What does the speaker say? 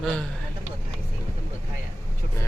เหมือนตำรวจไทยสิตำรวจไทยอ่ะชุด